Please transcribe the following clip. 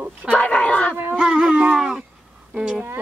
Bye bye, love.